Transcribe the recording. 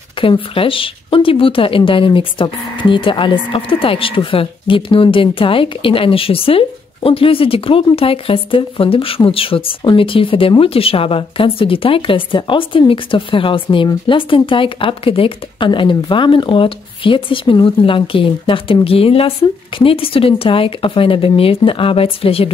Creme fraiche und die Butter in deinen Mixtopf. Knete alles auf der Teigstufe. Gib nun den Teig in eine Schüssel und löse die groben Teigreste von dem Schmutzschutz. Und mit Hilfe der Multischaber kannst du die Teigreste aus dem Mixtopf herausnehmen. Lass den Teig abgedeckt an einem warmen Ort 40 Minuten lang gehen. Nach dem Gehen lassen knetest du den Teig auf einer bemehlten Arbeitsfläche.